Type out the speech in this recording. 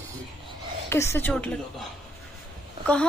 किससे चोट लगी? कहाँ?